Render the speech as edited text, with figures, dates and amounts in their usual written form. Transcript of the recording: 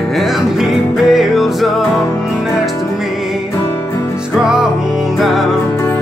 And he pales up next to me, scrawled out.